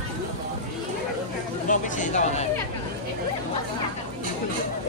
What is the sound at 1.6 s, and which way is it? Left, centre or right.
Speech, left.